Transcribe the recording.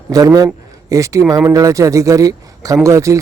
दरम्यान ST महामंडळाचे अधिकारी खामगाव येथील.